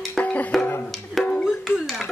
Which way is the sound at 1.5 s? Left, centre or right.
Centre.